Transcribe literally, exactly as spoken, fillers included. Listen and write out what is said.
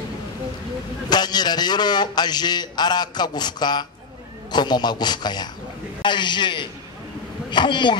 Daniela rero aje ari akagufwa ko mu magufwa yawe, aje nk'umubiri.